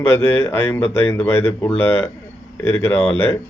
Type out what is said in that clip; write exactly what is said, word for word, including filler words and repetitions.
ஐம்பது ஐம்பத்தைந்து வயதுக்குள்ளே இருக்கிறவாள்.